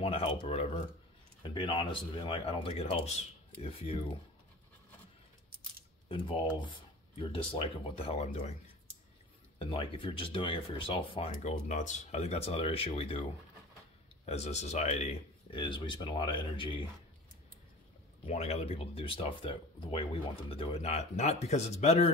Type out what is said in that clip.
Want to help or whatever, and being honest and being like, I don't think it helps if you involve your dislike of what the hell I'm doing. And like, if you're just doing it for yourself, fine, go nuts. I think that's another issue we do as a society, is we spend a lot of energy wanting other people to do stuff that the way we want them to do it. Not because it's better.